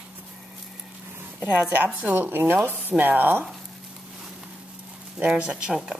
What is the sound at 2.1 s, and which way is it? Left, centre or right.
Speech, right.